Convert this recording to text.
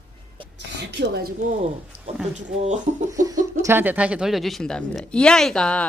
잘 키워가지고 꽃도 주고. 저한테 다시 돌려주신답니다. 이 아이가.